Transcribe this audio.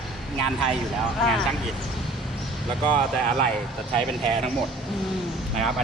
งานไทยอยู่แล้ว งานช่างอิฐ แล้วก็แต่อะไหล่จะใช้เป็นแท้ทั้งหมด นะครับ